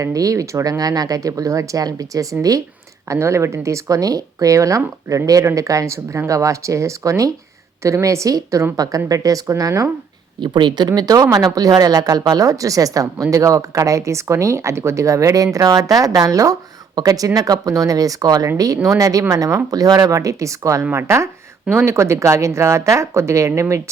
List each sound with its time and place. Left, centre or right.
0.0 s speech: right
3.1 s speech: right
10.4 s speech: right